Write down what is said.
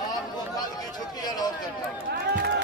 आपको कल की छुट्टी अनाउंस करता हूँ।